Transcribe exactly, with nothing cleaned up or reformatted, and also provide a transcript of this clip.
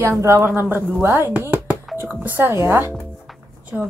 Yang drawer nomor dua ini cukup besar ya. Coba.